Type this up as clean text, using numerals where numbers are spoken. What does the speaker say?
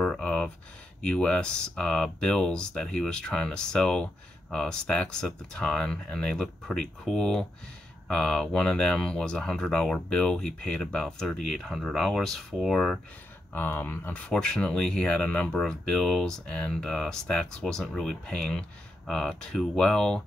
Of U.S. Bills that he was trying to sell Stax at the time, and they looked pretty cool. One of them was a $100 bill he paid about $3,800 for. Unfortunately, he had a number of bills, and Stax wasn't really paying too well.